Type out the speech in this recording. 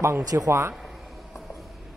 Bằng chìa khóa.